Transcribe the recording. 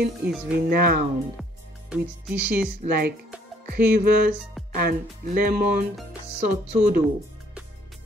Is renowned, with dishes like kivas and lemon surtado.